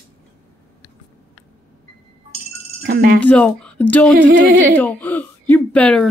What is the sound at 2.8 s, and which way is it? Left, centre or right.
Speech, right.